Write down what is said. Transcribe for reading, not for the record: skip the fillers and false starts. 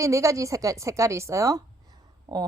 네 가지 색깔이 있어요.